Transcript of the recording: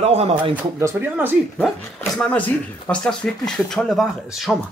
Auch einmal reingucken, dass man die einmal sieht, ne? Dass man einmal sieht, was das wirklich für tolle Ware ist. Schau mal.